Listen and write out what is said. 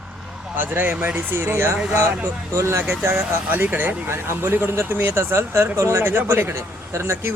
Ajara MIDC area, toll नाक्याच्या अलीकडे आणि आंबोलीकडून जर तुम्ही येत असाल तर टोल नाक्याच्या पलीकडे. तर नक्की.